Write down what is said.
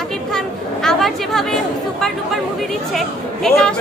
শাকিব খান আবার যেভাবে super duper movie দিচ্ছে, এটা।